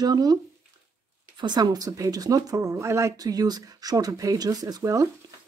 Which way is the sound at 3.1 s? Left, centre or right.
Right.